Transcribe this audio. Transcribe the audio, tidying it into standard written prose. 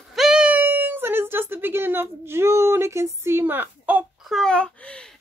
things, and it's just the beginning of June. You can see my okra.